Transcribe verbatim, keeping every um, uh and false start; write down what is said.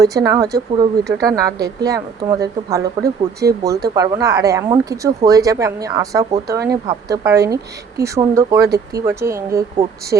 হয়েছে না হয়েছে পুরো ভিডিওটা না দেখলে তোমাদেরকে ভালো করে বুঝিয়ে বলতে পারবো না। আর এমন কিছু হয়ে যাবে আমি আশা করতে পারিনি, ভাবতে পারিনি। কি সুন্দর করে দেখতেই পাচ্ছ এনজয় করছে।